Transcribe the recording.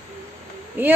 Iya.